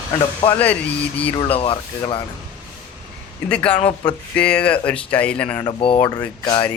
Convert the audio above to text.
കണ്ടോ, പല രീതിയിലുള്ള വർക്കുകളാണ്. ഇത് കാണുമ്പോൾ പ്രത്യേക ഒരു സ്റ്റൈലാണ് കണ്ടോ, ബോർഡർ കാര്യം.